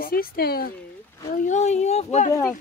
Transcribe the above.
Sister. Yo, yo, yo. What do you have?